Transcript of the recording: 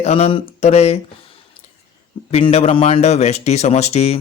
अनंतरे पिंड ब्रह्मांड व्यष्टी समष्टी.